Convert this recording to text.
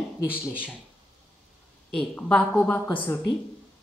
विश्लेषण. 1. बाकोबा कसोटी.